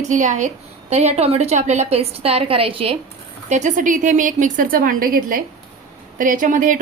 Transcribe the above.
घेतलेले आहेत. तर ह्या टोमॅटोची आपल्याला पेस्ट तयार करायची आहे. त्याच्यासाठी इथे मी एक मिक्सरचं भांडं घेतलं आहे. तर याच्यामध्ये हे